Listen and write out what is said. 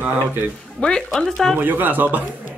Ah, ok. Wait, ¿dónde está? Como yo con la sopa.